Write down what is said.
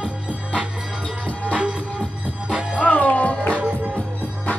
Oh.